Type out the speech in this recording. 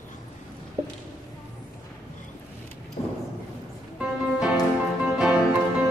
(no speech)